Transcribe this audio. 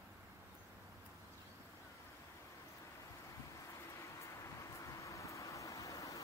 (no speech)